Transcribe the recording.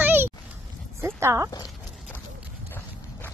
Sister.